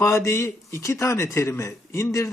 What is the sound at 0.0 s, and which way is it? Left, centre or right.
Speech, left.